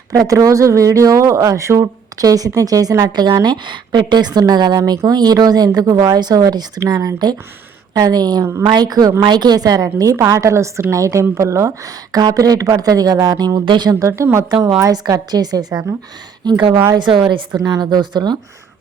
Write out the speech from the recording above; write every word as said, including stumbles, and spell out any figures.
ప్రతిరోజు video shoot చేసి చేసినట్లుగానే పెట్టేస్తున్నా కదా మీకు. ఈరోజు ఎందుకు వాయిస్ ఓవర్ ఇస్తున్నానంటే, అది మైక్ మైక్ వేసారండి, పాటలు వస్తున్నాయి టెంపుల్లో, కాపీరైట్ పడుతుంది కదా అనే ఉద్దేశంతో మొత్తం వాయిస్ కట్ చేసేసాను. ఇంకా వాయిస్ ఓవర్ ఇస్తున్నాను దోస్తులు.